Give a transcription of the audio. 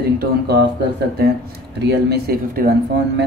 Ringtone को of कर सकते हैं Realme C51 phone में।